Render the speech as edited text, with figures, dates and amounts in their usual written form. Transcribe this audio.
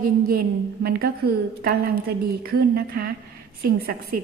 เย็นๆมันก็คือกำลังจะดีขึ้นนะคะ สิ่งศักดิ์สิทธิ์